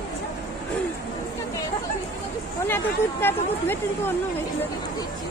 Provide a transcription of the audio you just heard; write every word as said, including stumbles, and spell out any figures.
Oh, nek tuku nek tuku duit di kono wis.